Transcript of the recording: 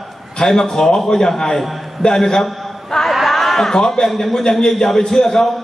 ใครมาขอก็อย่าให้ได้ไหมครับ ได้จ้า ขอแบ่งอย่างนู้นอย่างนี้อย่าไปเชื่อเขา